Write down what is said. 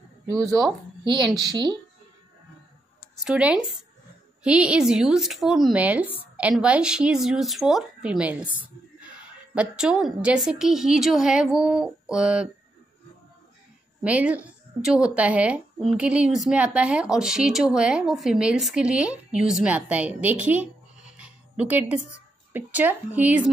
Use of he and she. Students, he is used for males and while she is used for females. बच्चों, जैसे कि ही जो है वो mail जो होता है उनके लिए यूज़ में आता है और शी जो है वो फीमेल्स के लिए यूज़ में आता है। देखिए, look at this picture, he is.